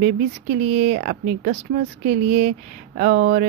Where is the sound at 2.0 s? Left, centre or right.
Right.